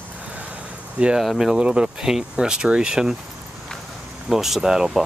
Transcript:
Yeah, I mean, a little bit of paint restoration. Most of that'll